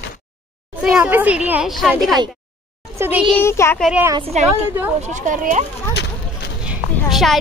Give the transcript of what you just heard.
तो यहाँ पे सीढ़ी है, शायद दिखाई। तो देखिए ये क्या कर रही है, यहाँ से जाने की कोशिश कर रही है शायद।